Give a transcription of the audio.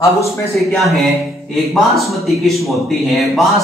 अब उसमें से क्या है, एक बासमती किस्म होती है।